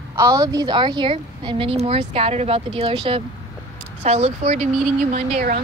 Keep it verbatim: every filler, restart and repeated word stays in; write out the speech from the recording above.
All of these are here and many more scattered about the dealership. So I look forward to meeting you Monday around.